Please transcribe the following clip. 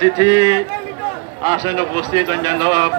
অতিথি আসেন উপস্থিত।